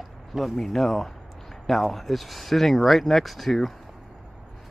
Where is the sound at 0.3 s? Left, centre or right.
Centre.